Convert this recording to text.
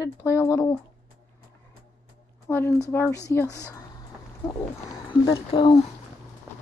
Did play a little Legends of Arceus a little bit ago.